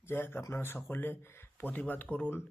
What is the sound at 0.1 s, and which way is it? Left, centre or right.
Speech, left.